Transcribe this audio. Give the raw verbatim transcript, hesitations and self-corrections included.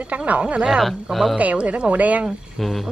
Nó trắng nõn rồi thấy không? Còn bóng kèo thì nó màu đen. Ừ.